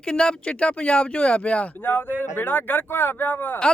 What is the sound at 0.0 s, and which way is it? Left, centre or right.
Speech, left.